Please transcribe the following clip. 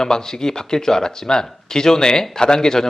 방식이 바뀔 줄 알았지만 기존의 다단계 전형